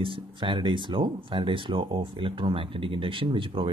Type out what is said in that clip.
Faraday's law of electromagnetic induction, which provides.